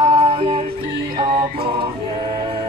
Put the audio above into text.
Bajek i opowieści.